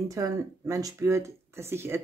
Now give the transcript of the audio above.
Hintern, man spürt, dass sich